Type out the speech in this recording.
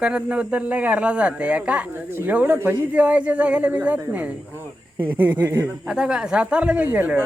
दुकानात उतरलं घरला जाते का, एवढं फजी देवायच्या जागेला मी जात नाही. आता सातारला मी गेलो.